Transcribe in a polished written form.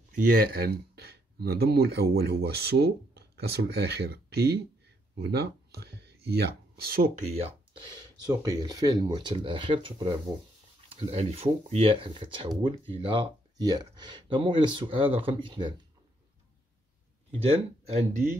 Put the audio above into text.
ياء. نضم الأول هو سو، كسر الآخر قي، هنا يا، سقي. سقي الفعل المعتل الآخر تقلب الألف ياء، كتحول إلى ياء. نمر إلى السؤال رقم 2. إذن عندي.